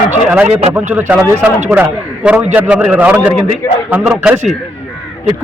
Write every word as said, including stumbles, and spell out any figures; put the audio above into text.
నుంచి అలాగే ప్రపంచంలో చాలా దేశాల నుంచి కూడా పూర్వ విద్యార్థులందరూ ఇక్కడ రావడం జరిగింది. అందరం కలిసి ఎక్కువ.